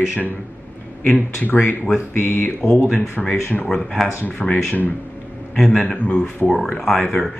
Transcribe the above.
Integrate with the old information or the past information, and then move forward, either.